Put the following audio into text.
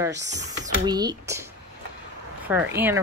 Our suite for our anniversary.